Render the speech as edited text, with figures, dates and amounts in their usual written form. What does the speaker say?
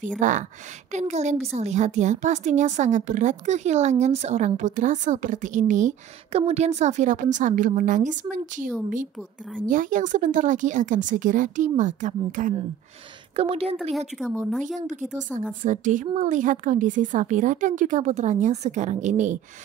Safira. Dan kalian bisa lihat ya, pastinya sangat berat kehilangan seorang putra seperti ini. Kemudian Safira pun sambil menangis menciumi putranya yang sebentar lagi akan segera dimakamkan. Kemudian terlihat juga Mona yang begitu sangat sedih melihat kondisi Safira dan juga putranya sekarang ini.